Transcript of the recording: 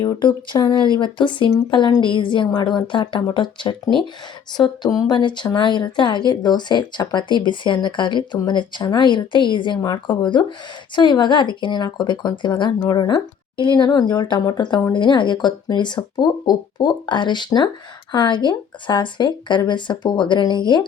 YouTube channel. ಇವತ್ತು simple and ಈಸಿಯಾಗಿ ಮಾಡುವಂಥ ಟೊಮೊಟೊ ಚಟ್ನಿ. ಸೊ ತುಂಬಾ ಚೆನ್ನಾಗಿರುತ್ತೆ. ಹಾಗೆ ದೋಸೆ, ಚಪಾತಿ, ಬಿಸಿ ಅನ್ನಕ್ಕಾಗಲಿ ತುಂಬಾ ಚೆನ್ನಾಗಿರುತ್ತೆ, ಈಸಿಯಾಗಿ ಮಾಡ್ಕೋಬೋದು. ಸೊ ಇವಾಗ ಅದಕ್ಕೆ ಏನೇನು ಹಾಕೋಬೇಕು ಅಂತ ಇವಾಗ ನೋಡೋಣ. ಇಲ್ಲಿ ನಾನು ಒಂದು 7 ಟೊಮೊಟೊ ತೊಗೊಂಡಿದ್ದೀನಿ. ಹಾಗೆ ಕೊತ್ತಂಬರಿ ಸೊಪ್ಪು, ಉಪ್ಪು, ಅರಿಶಿನ, ಹಾಗೆ ಸಾಸಿವೆ, ಕರಿಬೇವು ಸೊಪ್ಪು ಒಗ್ಗರಣೆಗೆ.